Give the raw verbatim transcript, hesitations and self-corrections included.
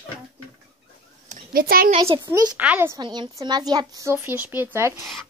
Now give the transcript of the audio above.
Wir zeigen euch jetzt nicht alles von ihrem Zimmer. Sie hat so viel Spielzeug.